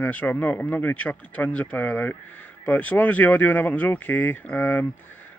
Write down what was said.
So I'm not going to chuck tons of power out. But so long as the audio and everything's okay.